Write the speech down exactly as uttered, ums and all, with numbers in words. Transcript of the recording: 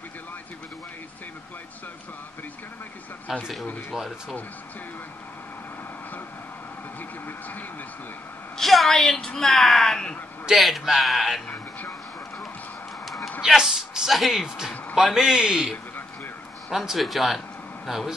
I don't think he will be delighted at all. Giant man! Dead man! Yes! Saved! By me! Run to it, Giant. No, where's